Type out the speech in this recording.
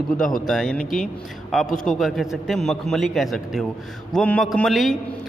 गुदगुदा होता है, यानी कि आप उसको क्या कह सकते हैं, मखमली कह सकते हो। वो मखमली।